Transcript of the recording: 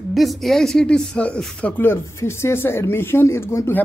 This AICTE circular says admission is going to happen.